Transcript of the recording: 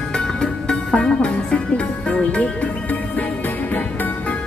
粉红色的回忆。